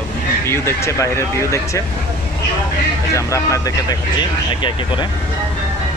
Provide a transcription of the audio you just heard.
View দেখছে, বাইরের view দেখছে। এই যে আমরা আপনাদেরকে দেখাচ্ছি একে একে করে।